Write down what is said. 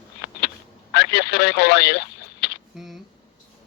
Herkes sırayı olan yeri. Hı.